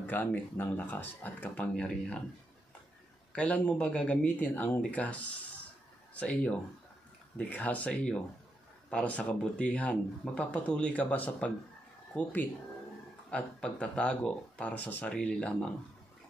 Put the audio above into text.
Paggamit ng lakas at kapangyarihan. Kailan mo ba gagamitin ang likas sa iyo, likha sa iyo, para sa kabutihan? Magpapatuloy ka ba sa pagkupit at pagtatago para sa sarili lamang?